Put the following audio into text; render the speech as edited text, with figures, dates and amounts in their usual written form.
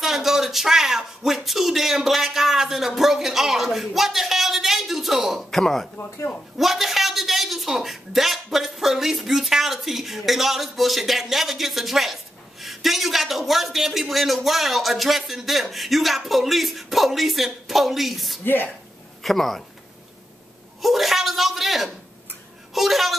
Son go to trial with two damn black eyes and a broken arm. What the hell did they do to him? Come on. They're gonna kill him. What the hell did they do to him? But it's police brutality and all this bullshit that never gets addressed. Then you got the worst damn people in the world addressing them. You got police, policing, police. Yeah. Come on. Who the hell is over them? Who the hell is